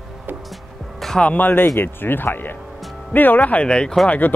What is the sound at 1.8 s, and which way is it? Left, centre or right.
Speech, left.